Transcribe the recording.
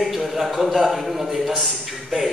È raccontato in uno dei passi più belli.